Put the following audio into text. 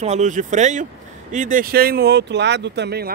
Uma luz de freio. E deixei no outro lado também lá.